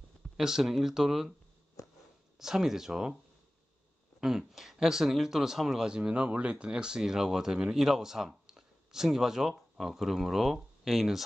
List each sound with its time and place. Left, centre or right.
0.4 s speech: centre
1.8 s a sound: left
2.3 s speech: centre
4.2 s speech: centre